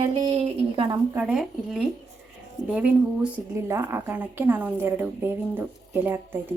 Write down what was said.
ಅಲ್ಲಿ ಈಗ ನಮ್ಮ ಕಡೆ ಇಲ್ಲಿ ಬೇವಿನ ಹೂವು ಸಿಗಲಿಲ್ಲ, ಆ ಕಾರಣಕ್ಕೆ ನಾನು ಒಂದೆರಡು ಬೇವಿಂದು ಎಲೆ ಹಾಕ್ತಾಯಿದ್ದೀನಿ.